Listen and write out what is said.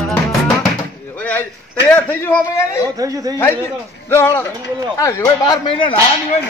તૈયાર થઈ ગયું? હવે થઈ ગયું, થઈ ગયું. આ 12 મહિને નાવાની હોય.